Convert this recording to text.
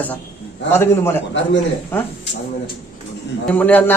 Sir. Badung ni mole. Badung ni. Ha? Badung ni.